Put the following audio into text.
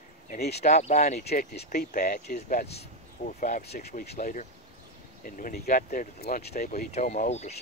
And he stopped by and he checked his pea patch. It was about 4, 5, 6 weeks later. And when he got there to the lunch table, he told my older